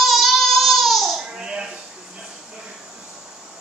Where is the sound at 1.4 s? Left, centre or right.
Centre.